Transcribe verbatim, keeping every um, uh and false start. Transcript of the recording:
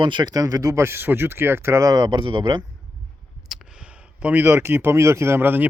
Pączek ten wydłubać, słodziutkie jak tralala, bardzo dobre. Pomidorki, pomidorki dałem radę, nie.